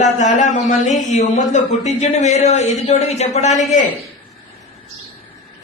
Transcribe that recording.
తాలా మమ్మల్ని ఈ ఉమ్మత్లో పుట్టించిండు వేరే ఎదుటోడికి చెప్పడానికే.